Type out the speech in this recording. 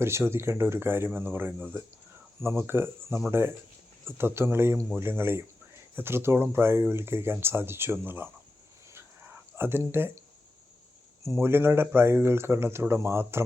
പരിശോധിക്കേണ്ട ഒരു കാര്യമെന്ന് പറയുന്നത് നമുക്ക് നമ്മുടെ തത്വങ്ങളെയും മൂല്യങ്ങളെയും എത്രത്തോളം പ്രായോഗികവൽക്കരിക്കാൻ സാധിച്ചു എന്നുള്ളതാണ്. അതിന്റെ മൂല്യങ്ങളുടെ പ്രായോഗികവൽക്കരണത്തിലൂടെ മാത്രം.